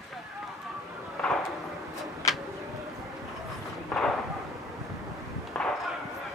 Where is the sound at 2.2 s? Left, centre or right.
Left.